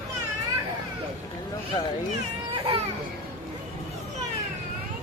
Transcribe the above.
Hello guys.